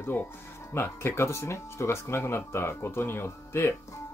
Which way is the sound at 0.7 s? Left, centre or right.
Left.